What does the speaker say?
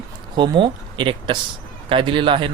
Homo erectus. काय दिलेलं आहे?